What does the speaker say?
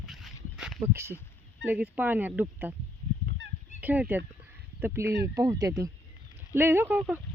पक्षी लगेच पाण्यात डुबतात, खेळतात, तपली पोहत्यात ती लय. हो का, हो का.